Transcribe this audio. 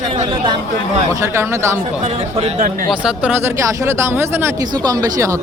বর্ষার কারণে দাম কম। 75,000 কি আসলে দাম হয়েছে না কিছু কম বেশি হচ্ছে?